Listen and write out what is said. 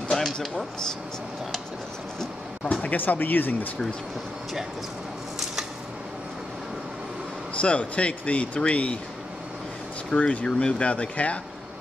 Sometimes it works, sometimes it doesn't. I guess I'll be using the screws to jack this one up. So take the three screws you removed out of the cap.